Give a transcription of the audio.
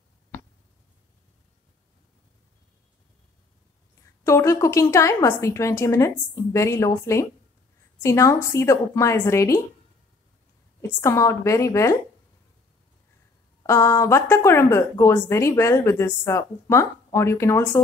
Total cooking time must be 20 minutes in very low flame. See now, see the upma is ready. It's come out very well. Vatha Kozhambu goes very well with this upma, or you can also